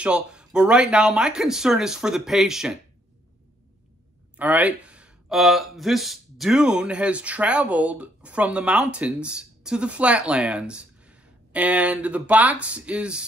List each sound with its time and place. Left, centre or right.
0.0 s speech: centre
4.4 s speech: centre